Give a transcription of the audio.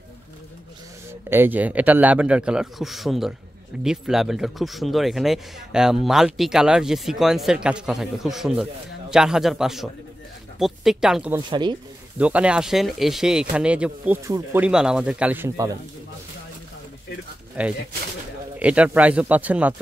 এই যে এটা ল্যাভেন্ডার কালার, খুব সুন্দর, ডিপ ল্যাভেন্ডার, খুব সুন্দর। এখানে মাল্টি কালার যে সিকোয়েন্সের কাজ করা থাকবে, খুব সুন্দর। 4500। প্রত্যেকটা আনকমন শাড়ি দোকানে আসেন, এসে এখানে যে প্রচুর পরিমাণ আমাদের কালেকশন পাবেন। এই যে এটার প্রাইসও পাচ্ছেন মাত্র।